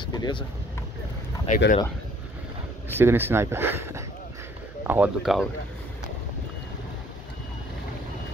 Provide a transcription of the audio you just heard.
Beleza? Aí, galera, se liga nesse sniper. A roda do carro.